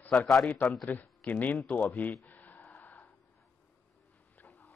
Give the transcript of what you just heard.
सरकारी तंत्र की नींद तो अभी।